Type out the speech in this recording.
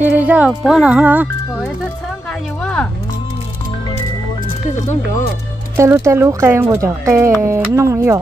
Đi ra bố nào hả? Tê lu cái ngồi cho cái nông yếu.